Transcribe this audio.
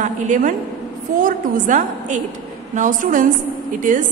11, 4 2s are 8. Now students, it is